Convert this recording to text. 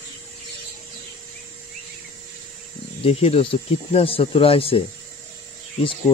देखिए दोस्तों कितना चतुराई से इस।